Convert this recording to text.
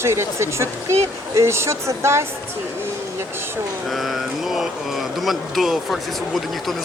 Ширяться чутки, що це дасть, і якщо Ну, до фракції «Свободи» ніхто не